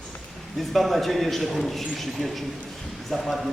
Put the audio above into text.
Więc mam nadzieję, że ten dzisiejszy wieczór zapadnie.